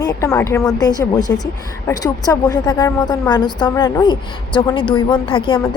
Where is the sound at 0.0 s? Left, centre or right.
Centre.